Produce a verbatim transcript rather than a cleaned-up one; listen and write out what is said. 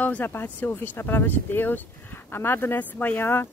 A paz do Senhor, vista a palavra de Deus. Amado, nessa manhã,